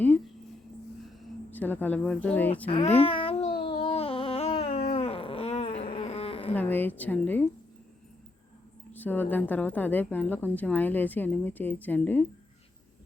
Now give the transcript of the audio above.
చాలా కలబెడుతూ వేయించండి, ఇలా వేయించండి. సో దాని తర్వాత అదే ప్యాన్లో కొంచెం ఆయిల్ వేసి ఎండుమిర్చి వేయించండి.